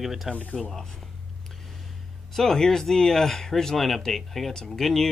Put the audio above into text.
Give it time to cool off. So here's the Ridgeline update. I got some good news.